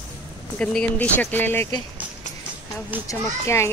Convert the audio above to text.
गंदी गंदी शक्लें लेके अब हम चमक के आएंगे।